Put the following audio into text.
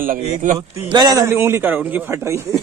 लग रही है। लो, लो, लो, उंगली करो, उनकी फट रही।